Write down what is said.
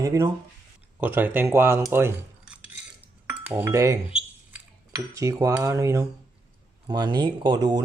นะพี่น้อง ก็ใส่แตงกวาลงไป หอมแดง พริกชี้ฟ้านะพี่น้อง ประมาณนี้ก็ดู